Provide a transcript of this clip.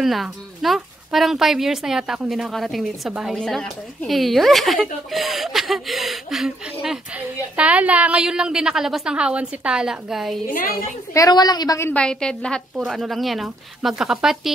Na, no? Parang 5 years na yata akong di nakakarating dito sa bahay nila. Ayun. Tala, ngayon lang din nakalabas ng hawan si Tala, guys. So, pero walang ibang invited, lahat puro ano lang yan, no? Magkakapatid.